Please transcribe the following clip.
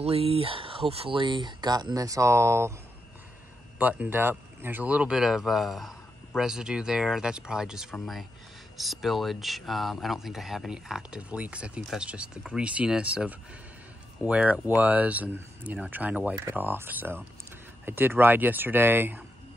Hopefully gotten this all buttoned up. There's a little bit of residue there. That's probably just from my spillage. I don't think I have any active leaks. I think that's just the greasiness of where it was and, you know, trying to wipe it off. So I did ride yesterday.